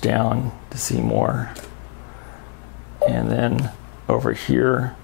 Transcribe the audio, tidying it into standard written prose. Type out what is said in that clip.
Down to see more. And then over here,